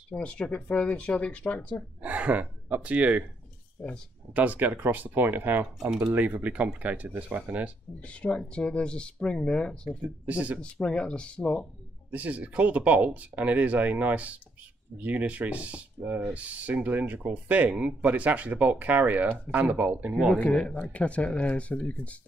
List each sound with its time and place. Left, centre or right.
0.1 s speech: centre
2.0 s speech: right
3.8 s speech: left
4.3 s speech: right
8.0 s speech: left
10.2 s speech: right
10.6 s speech: centre
12.1 s speech: right
20.3 s speech: left